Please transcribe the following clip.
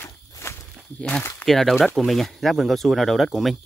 Kia là đầu đất của mình này, giáp vườn cao su là đầu đất của mình.